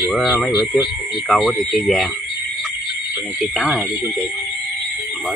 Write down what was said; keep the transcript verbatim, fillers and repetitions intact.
Bữa mấy bữa trước đi câu thì chơi vàng, bữa nay chơi trắng này đi chú anh chị. Mở.